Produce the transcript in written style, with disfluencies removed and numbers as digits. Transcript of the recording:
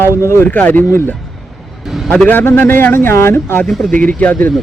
ആവുന്നത് ഒരു കാര്യവുമില്ല. അത് കാരണം തന്നെയാണ് ഞാനും ആദ്യം പ്രതികരിക്കാതിരുന്നത്.